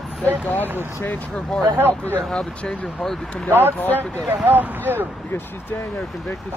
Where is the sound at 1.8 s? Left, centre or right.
Right.